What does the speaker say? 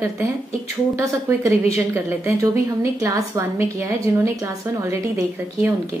करते हैं, एक छोटा सा क्विक रिवीजन कर लेते हैं जो भी हमने क्लास 1 में किया है, जिन्होंने क्लास 1 ऑलरेडी देख रखी है उनके।